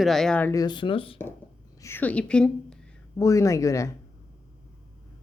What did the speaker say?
Göre ayarlıyorsunuz. Şu ipin boyuna göre.